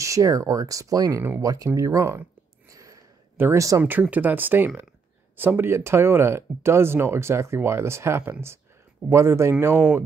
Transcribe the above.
Share or explaining what can be wrong. There is some truth to that statement. Somebody at Toyota does know exactly why this happens. Whether they know